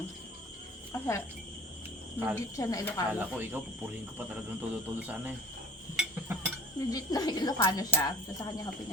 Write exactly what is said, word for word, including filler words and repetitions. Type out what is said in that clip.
Kasi, legit siya na Ilocano. Kala ko ikaw, pupurihin ko pa talaga ng todo-todo sana eh. Legit na Ilocano siya. So, sa kanya ko.